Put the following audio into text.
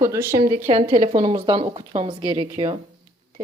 Kodu şimdi kendi telefonumuzdan okutmamız gerekiyor.